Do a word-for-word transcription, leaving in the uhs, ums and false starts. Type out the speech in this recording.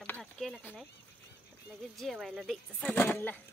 भात केला का नाही, लगेच जेवायला द्यायचं सगळ्यांना.